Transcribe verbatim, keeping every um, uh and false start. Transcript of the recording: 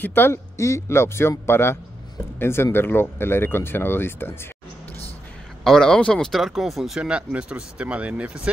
Digital y la opción para encenderlo el aire acondicionado a distancia. Ahora vamos a mostrar cómo funciona nuestro sistema de N F C.